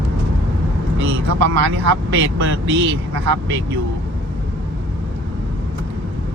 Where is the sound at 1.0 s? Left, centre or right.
Right.